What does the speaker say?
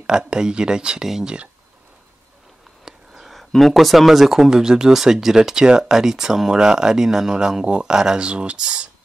Atagira kirengera. Nuko se amaze kumva ibyo byose agira atya aritsamura, arinanura ngo arazutse.